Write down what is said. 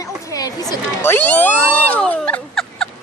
โอเคที่สุด โอ้ย